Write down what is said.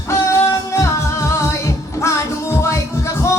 เอิงเอยหานมวยกูจะขอ